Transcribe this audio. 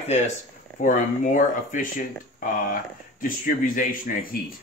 This for a more efficient distribution of heat.